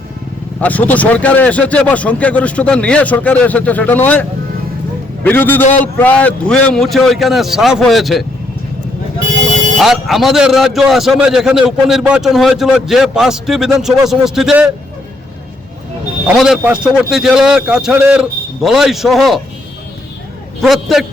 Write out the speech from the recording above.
আর শুধু সরকারে এসেছে বা সংখ্যাগরিষ্ঠতা নিয়ে সরকারে এসেছে সেটা নয়, বিরোধী দল প্রায় ধুয়ে মুছে ওইখানে সাফ হয়েছে। আর আমাদের রাজ্য আসামে যেখানে উপনির্বাচন হয়েছিল, যে 5টি বিধানসভা সমষ্টিতে, আমাদের পার্শ্ববর্তী জেলা কাছাড়ের ধলাই সহ প্রত্যেক।